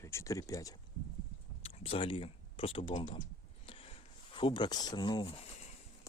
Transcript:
4-5. Взагалі просто бомба. Фубракс, ну.